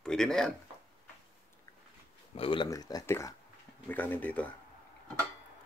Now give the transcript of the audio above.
Pwede na yan. May ulam na dito. Eh, teka, may kanin dito ah.